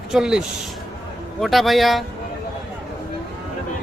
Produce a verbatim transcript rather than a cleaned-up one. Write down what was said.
চল্লিশ। ওটা ভাইয়া?